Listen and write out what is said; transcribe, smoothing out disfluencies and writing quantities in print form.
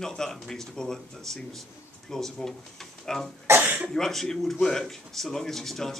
Not that unreasonable, that seems plausible. It would work so long as you started.